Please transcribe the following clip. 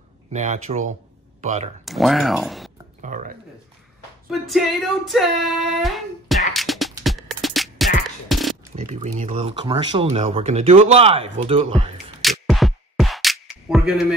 Natural butter. Wow. All right. Potato time! Action. Action. Maybe we need a little commercial. No, we're going to do it live. We'll do it live. We're going to make